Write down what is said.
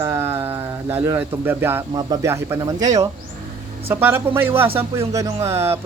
Lalo na itong mga babiyahe pa naman kayo. So para po maiwasan po yung ganong